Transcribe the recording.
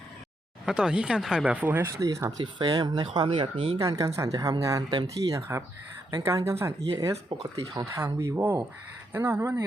มาต่อที่การถ่ายแบบ Full HD 30 เฟรม ในความละเอียดนี้การกันสั่นจะทำงานเต็มที่นะครับ เป็นการกันสั่น EIS ปกติของทาง vivo แน่นอนว่าใน